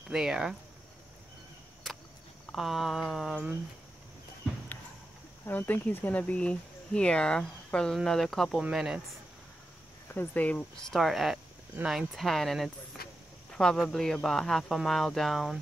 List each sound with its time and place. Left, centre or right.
0.1 s speech: centre
2.5 s speech: centre
5.5 s speech: left; by 8.5 s centre
8.5 s speech: centre
10.0 s speech: left
10.9 s speech: centre